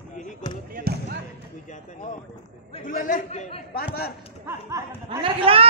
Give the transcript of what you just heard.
यही गलत है, कोई जाता नहीं। बाहर बाहर। अंदर खिला।